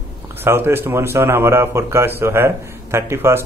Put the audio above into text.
South west monsoon हमारा forecast जो है 31